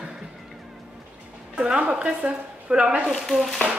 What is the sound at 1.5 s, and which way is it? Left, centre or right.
A woman's voice, centre.